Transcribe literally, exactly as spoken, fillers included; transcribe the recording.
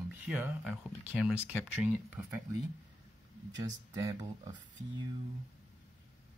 Here, I hope the camera is capturing it perfectly. Just dabble a few.